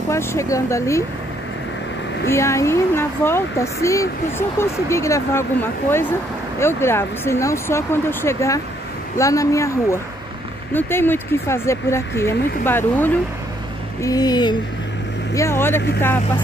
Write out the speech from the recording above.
Quase chegando ali. E aí, na volta, se eu conseguir gravar alguma coisa, eu gravo. Se não, só quando eu chegar lá na minha rua. Não tem muito o que fazer por aqui, é muito barulho. E a hora que tá passando.